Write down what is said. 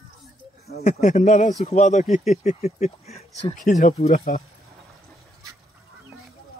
ନା, ନା, ଶୁଖବା ତ କି ଶୁଖି ଯା ପୁରା।